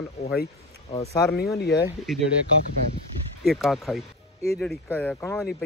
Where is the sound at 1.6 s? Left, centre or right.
Left.